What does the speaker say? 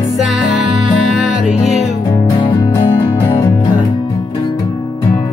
Inside of you.